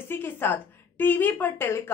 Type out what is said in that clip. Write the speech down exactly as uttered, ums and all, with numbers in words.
इसी के साथ टीवी पर टेलीकास्ट।